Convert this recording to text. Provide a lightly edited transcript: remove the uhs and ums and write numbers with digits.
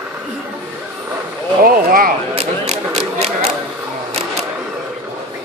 Oh, wow.